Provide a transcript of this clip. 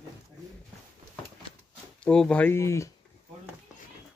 ओ भाई।